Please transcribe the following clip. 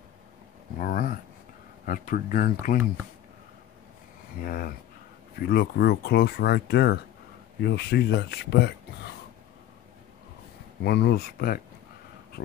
Alright, that's pretty darn clean. Yeah, if you look real close right there, you'll see that speck. One little speck.